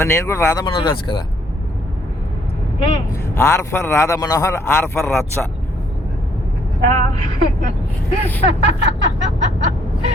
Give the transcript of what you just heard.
నేను కూడా రాధా మనోహర్ దాస్ కదా. R for Radha Manohar, R for రచ్చ.